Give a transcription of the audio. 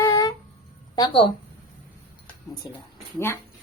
Tako. Yan sila. Nga.